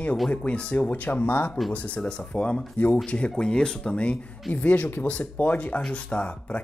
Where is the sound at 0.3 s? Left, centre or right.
Left.